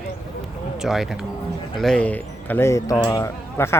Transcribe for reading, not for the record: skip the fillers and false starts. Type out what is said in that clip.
จอยนะครับก็เลยต่อราคา